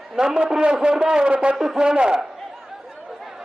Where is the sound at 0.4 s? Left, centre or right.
Centre.